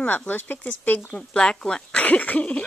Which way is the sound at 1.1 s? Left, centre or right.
Left.